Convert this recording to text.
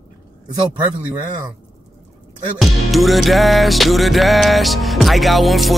It's so perfectly round. Do the dash, do the dash. I got one foot.